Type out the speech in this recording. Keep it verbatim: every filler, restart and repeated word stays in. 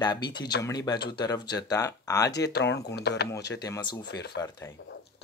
ડાબીથી જમણી બાજુ તરફ જતા આ જે ત્રણ ગુણધર્મો છે તેમાં શું ફેરફાર થાય?